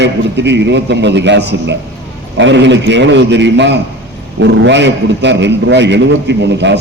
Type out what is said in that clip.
கொடுத்துட்டு 29 காசு இல்லை. அவர்களுக்கு எவ்வளவு தெரியுமா? 1 ரூபாயை கொடுத்தா 2 ரூபாய் 73 காசு.